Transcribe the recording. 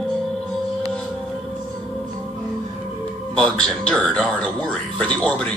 Bugs and dirt aren't a worry for the orbiting